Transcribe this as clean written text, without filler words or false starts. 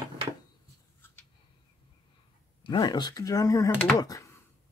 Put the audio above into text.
All right, let's get down here and have a look.